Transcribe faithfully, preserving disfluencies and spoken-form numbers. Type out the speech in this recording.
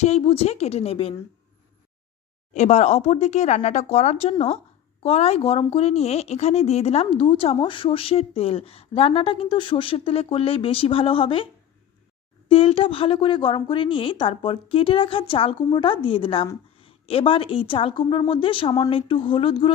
সেই বুঝে কেটে নেবেন। এবার অপরদিকে রান্নাটা করার জন্য কড়াই গরম করে নিয়ে এখানে দিয়ে দিলাম দু চামচ সর্ষের তেল। রান্নাটা কিন্তু সর্ষের তেলে করলেই বেশি ভালো হবে। তেলটা ভালো করে গরম করে নিয়েই তারপর কেটে রাখা চাল কুমড়োটা দিয়ে দিলাম। এবার এই চাল কুমড়োর মধ্যে সামান্য একটু হলুদ গুঁড়ো।